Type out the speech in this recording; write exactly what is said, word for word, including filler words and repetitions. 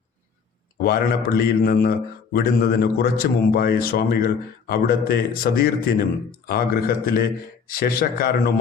വാരണപ്പള്ളിയിൽ നിന്ന് വിടുന്നതിന് കുറച്ചു മുമ്പായി സ്വാമികൾ അവിടത്തെ സതീർത്ഥ്യനും ആ ഗൃഹത്തിലെ ശേഷക്കാരനുമായ.